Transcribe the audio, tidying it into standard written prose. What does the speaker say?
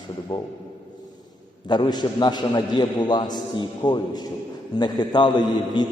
Любов. Даруй, щоб наша надія була стійкою, щоб не хитали її.